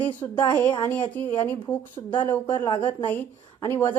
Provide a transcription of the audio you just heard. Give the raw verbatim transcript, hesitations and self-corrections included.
सुद्धा आहे आणि याची यानी भूकसुद्धा लवकर लागत नाही आणि वजन.